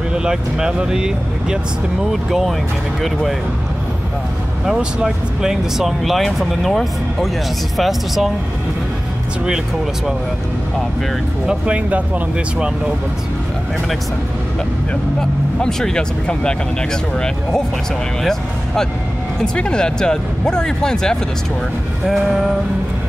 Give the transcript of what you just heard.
Really like the melody. It gets the mood going in a good way. I also liked playing the song Lion from the North. Oh, yeah. Which is a faster song. It's really cool as well. Yeah. Oh, very cool. Not playing that one on this run though, but maybe next time. Yeah. I'm sure you guys will be coming back on the next tour, right? Hopefully so, anyways. Yeah. And speaking of that, what are your plans after this tour?